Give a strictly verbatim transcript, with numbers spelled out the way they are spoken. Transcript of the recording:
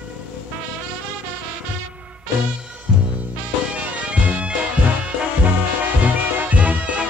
(no speech)